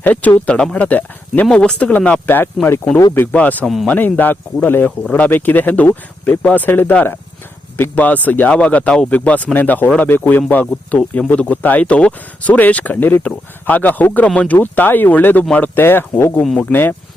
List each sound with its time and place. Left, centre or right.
0.0 s speech: centre